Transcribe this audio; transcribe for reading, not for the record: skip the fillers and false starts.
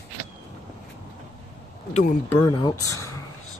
Doing burnouts.